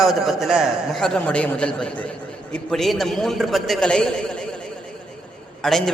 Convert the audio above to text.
பத்துல முஹர்ரமுடைய முதல் 10. இப்படி இந்த 3 பத்துக்களை அடைந்து